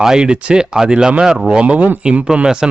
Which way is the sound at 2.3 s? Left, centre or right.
Centre.